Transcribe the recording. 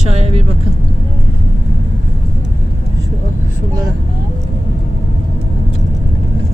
Aşağıya bir bakın. Şuralara.